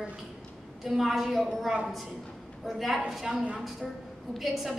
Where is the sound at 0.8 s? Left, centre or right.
Centre.